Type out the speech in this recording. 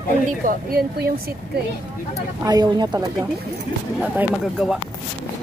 Hindi po. Yun po yung seat ko eh. Ayaw niya talaga. Wala tayong magagawa.